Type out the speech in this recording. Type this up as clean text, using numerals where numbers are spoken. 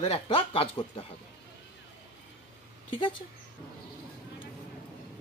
একটা কাজ করতে হবে, ঠিক আছে?